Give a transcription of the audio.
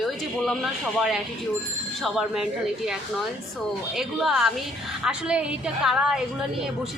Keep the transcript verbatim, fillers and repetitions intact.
ওই যে বললাম না, সবার অ্যাটিটিউড, সবার মেন্টালিটি এক নয়। সো এগুলো আমি আসলে এইটা কারা এগুলো নিয়ে বসে।